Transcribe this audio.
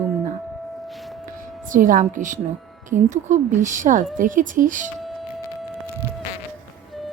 না। শ্রীরামকৃষ্ণ, কিন্তু খুব বিশ্বাস, দেখেছিস?